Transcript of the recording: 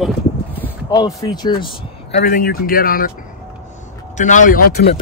All the features, everything you can get on it. Denali Ultimate.